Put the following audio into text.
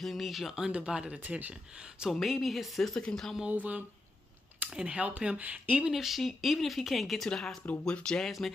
He needs your undivided attention. So maybe his sister can come over and help him, even if he can't get to the hospital with Jasmine.